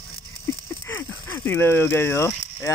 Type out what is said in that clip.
Tingnan mo guys, oh.